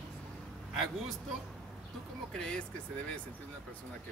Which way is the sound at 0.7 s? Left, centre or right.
Centre.